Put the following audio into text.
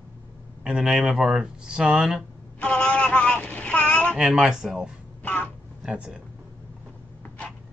In the name of our son. In the name of our son. And myself. That's it.